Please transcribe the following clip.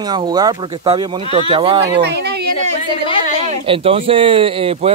A jugar porque está bien bonito aquí abajo. Entonces puede.